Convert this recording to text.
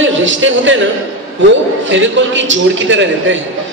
रिश्ते होते हैं ना, वो फेविकॉल की जोड़ की तरह रहते हैं।